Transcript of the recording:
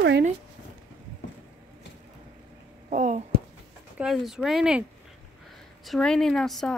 Raining? Oh, guys, it's raining. It's raining outside.